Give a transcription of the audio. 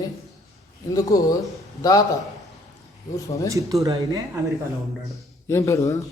ఇందుకు దాత ఎవరు స్వామి? చిత్తూరు ఆయనే, అమెరికాలో ఉన్నాడు. ఏం పేరు?